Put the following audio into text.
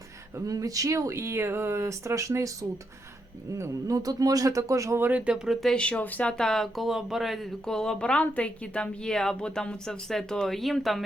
Мечів і страшний суд. Ну, тут можна також говорити про те, що вся та колаборанти, які там є, або там це все, то їм там.